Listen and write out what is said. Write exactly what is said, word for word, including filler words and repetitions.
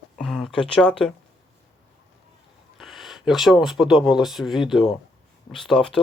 качати. Якщо вам сподобалось відео, ставте.